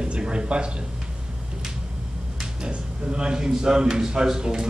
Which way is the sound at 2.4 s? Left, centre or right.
Right.